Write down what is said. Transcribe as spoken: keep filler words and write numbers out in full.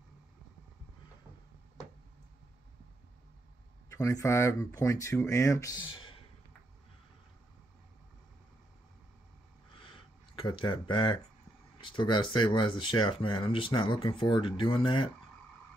twenty-five point two amps. Cut that back. Still gotta stabilize the shaft, man. I'm just not looking forward to doing that.